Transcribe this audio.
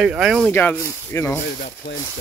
I only got, you know. Right about.